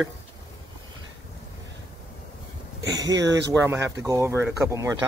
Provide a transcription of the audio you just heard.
Here's where I'm gonna have to go over it a couple more times.